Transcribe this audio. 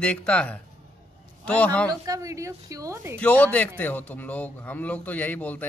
देखता है तो हम लोग का वीडियो क्यों देखते हो तुम लोग? हम लोग तो यही बोलते हैं।